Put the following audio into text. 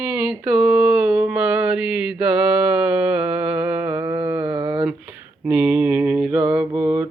তোমারি দান। নীরব।